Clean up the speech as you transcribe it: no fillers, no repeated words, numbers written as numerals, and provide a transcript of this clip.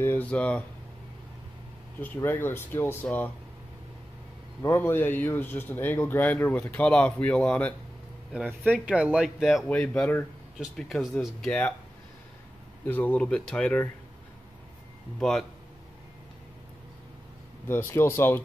Is just your regular Skilsaw. Normally I use just an angle grinder with a cutoff wheel on it, and I think I like that way better just because this gap is a little bit tighter, but the Skilsaw was